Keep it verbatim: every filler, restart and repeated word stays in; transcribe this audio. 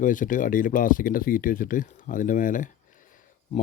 വെച്ചിട്ട് അടിയിൽ പ്ലാസ്റ്റിക്കിന്റെ സീറ്റ് വെച്ചിട്ട് അതിന്റെ മേലെ.